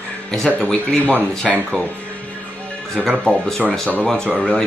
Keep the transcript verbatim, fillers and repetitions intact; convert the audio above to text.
Is it the weekly one, the Chimecho? Because I've got a Bulbasaur and this other one, so I really